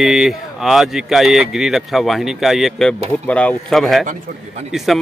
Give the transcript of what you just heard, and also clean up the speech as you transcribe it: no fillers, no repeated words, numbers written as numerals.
आज का ये गृह रक्षा वाहिनी का एक बहुत बड़ा उत्सव है। इस।